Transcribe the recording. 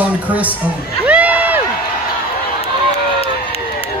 On to Chris. Oh.